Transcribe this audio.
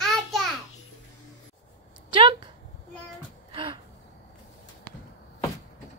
Jump! No.